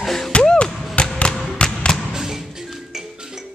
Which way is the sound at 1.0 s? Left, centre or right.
Left.